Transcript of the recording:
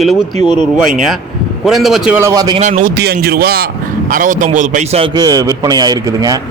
71 ரூபாய்ங்க. குறைந்தபட்ச விலை பார்த்தீங்கன்னா 105 ரூபா 69 பைசாவுக்கு விற்பனை ஆகிருக்குதுங்க.